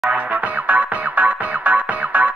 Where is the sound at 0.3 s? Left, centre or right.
Right.